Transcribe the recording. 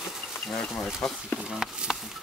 Ja, guck mal, er kratzt sich sogar.